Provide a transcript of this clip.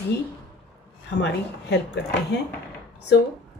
भी हमारी हेल्प करते हैं। सो।